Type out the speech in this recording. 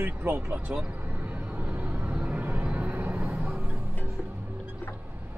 Il plante là, tu vois.